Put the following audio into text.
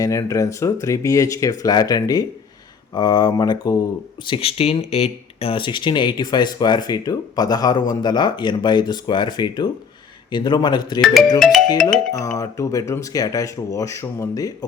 Main entrance, 3 BHK flat అండి. మనకు 1685 square feet, 1685 square feet. ఇందులో మనకు త్రీ బెడ్రూమ్స్కి, టూ బెడ్రూమ్స్కి అటాచ్డ్ వాష్రూమ్ ఉంది.